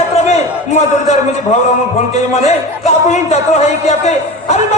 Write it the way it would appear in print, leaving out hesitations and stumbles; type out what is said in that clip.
यात्रा में मा जोड़ीदार म्हणजे भाऊराव फोन के माने का आपण जात्रा है की आपके। अरे।